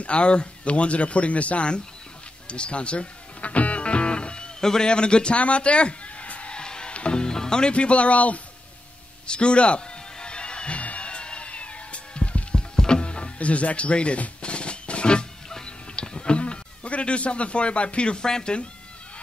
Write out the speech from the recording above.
Are the ones that are putting this on, this concert. Everybody having a good time out there? How many people are all screwed up? This is X-rated. We're going to do something for you by Peter Frampton.